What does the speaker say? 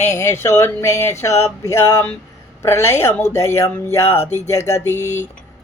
ഉന്മേഷോന്മേഷാഭ്യാം പ്രളയമുദയം യാതി Jagathy.